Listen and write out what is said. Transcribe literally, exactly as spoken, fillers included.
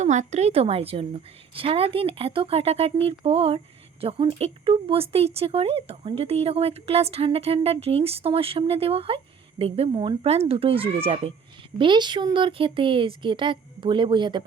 মাত্রই তোমার জন্য। সারাদিন এত খাটাখাটনির পর যখন একটু বসতে ইচ্ছে করে, তখন যদি এরকম একটা গ্লাস ঠান্ডা ঠান্ডা ড্রিঙ্কস তোমার সামনে দেওয়া হয়, দেখবে মন প্রাণ দুটোই জুড়ে যাবে। বেশ সুন্দর খেতে, এটা বলে বোঝাতে।